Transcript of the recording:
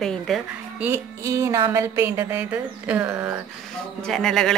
Paint. ഈ enamel paint, അതായത് ജനലുകൾ.